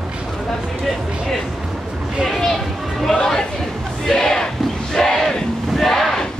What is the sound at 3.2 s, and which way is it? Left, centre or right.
Chatter, left.